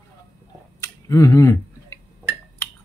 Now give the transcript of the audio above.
Mm-hmm.